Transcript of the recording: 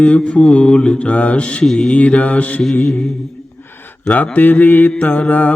ফুল রাশি রাশি, রাতের তারা।